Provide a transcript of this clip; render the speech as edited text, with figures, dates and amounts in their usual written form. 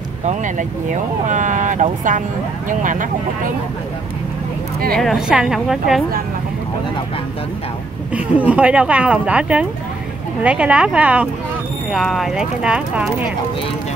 Còn cái này là dẻo đậu xanh nhưng mà nó không có trứng. Cái này đậu xanh không có trứng. Nó đâu có ăn trứng đâu. Mỗi đâu có ăn lòng đỏ trứng. Lấy cái đó phải không? Rồi lấy cái đó con nha.